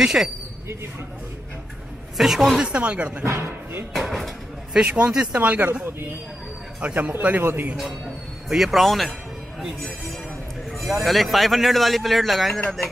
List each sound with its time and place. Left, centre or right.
0.0 s a woman's voice: centre
2.1 s a woman's voice: centre
2.6 s speech: right
3.3 s speech: right
3.9 s speech: centre
4.7 s speech: centre
5.3 s a man's voice: right
6.8 s a man's voice: right
8.5 s speech: centre
11.0 s speech: centre